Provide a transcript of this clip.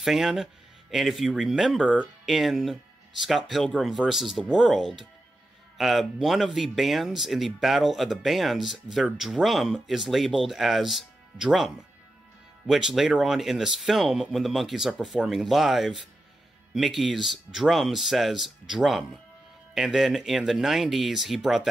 Fan. And if you remember in Scott Pilgrim versus the World, one of the bands in the Battle of the Bands, their drum is labeled as drum, which later on in this film, when the Monkees are performing live, Mickey's drum says drum. And then in the 90s, he brought that